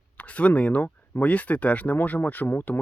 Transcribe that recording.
Свинину ми їсти теж не можемо. Чому? Тому